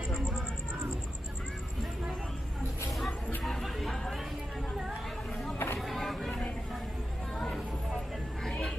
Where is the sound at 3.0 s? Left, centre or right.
Centre.